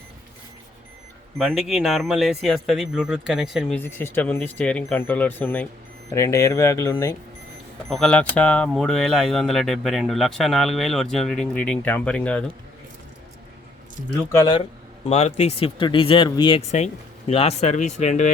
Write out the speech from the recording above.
బండికి normal AC వస్తుంది, Bluetooth connection, music system ఉంది, స్టీరింగ్ కంట్రోలర్స్ ఉన్నాయి, రెండు ఎయిర్ బ్యాగులు ఉన్నాయి. 1,03,572, 1,04,000 original reading, reading tampering కాదు. Blue colour Maruti Swift Dzire VXI, last service రెండు.